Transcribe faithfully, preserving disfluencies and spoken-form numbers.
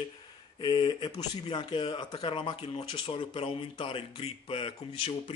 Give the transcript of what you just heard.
Eh, è possibile anche attaccare alla macchina un accessorio per aumentare il grip, eh, come dicevo prima.